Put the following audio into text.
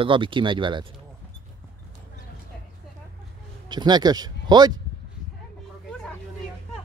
A Gabi kimegy veled. Csak ne köss. Hogy?